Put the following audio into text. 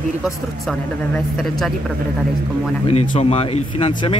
Di ricostruzione doveva essere già di proprietà del comune. Quindi insomma il finanziamento.